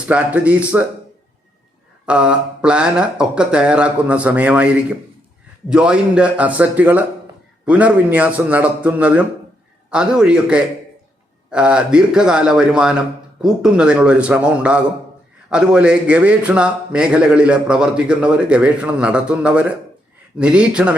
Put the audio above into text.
Strategies, plan ഒക്കെ തയ്യാറാക്കുന്ന സമയമായിരിക്കും. ജോയിന്റ് അസറ്റുകൾ പുനർവിന്യാസം നടത്തുന്നതിനും അതുവഴിയൊക്കെ ദീർഘകാല വരുമാനം കൂട്ടുന്നതിനുള്ളൊരു ശ്രമം ഉണ്ടാകും. അതുപോലെ ഗവേഷണ മേഖലകളിൽ പ്രവർത്തിക്കുന്നവർ, ഗവേഷണം നടത്തുന്നവർ, നിരീക്ഷണ.